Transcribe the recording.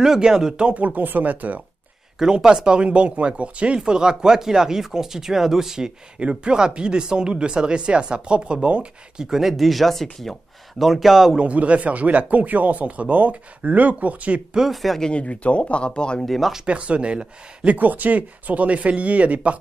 Le gain de temps pour le consommateur. Que l'on passe par une banque ou un courtier, il faudra quoi qu'il arrive constituer un dossier. Et le plus rapide est sans doute de s'adresser à sa propre banque qui connaît déjà ses clients. Dans le cas où l'on voudrait faire jouer la concurrence entre banques, le courtier peut faire gagner du temps par rapport à une démarche personnelle. Les courtiers sont en effet liés à des